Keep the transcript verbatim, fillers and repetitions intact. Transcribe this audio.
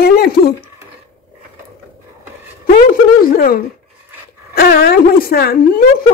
Ele aqui. Conclusão. A água está no